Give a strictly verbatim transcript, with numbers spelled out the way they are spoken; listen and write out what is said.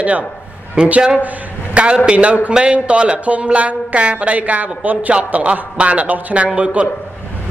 ញោម។ អញ្ចឹងកើតពីនៅក្មេងតលធំឡើង ការប្តីការប្រពន្ធចប់ទាំងអស់ បានតែដោះឆ្នាំងមួយគត់។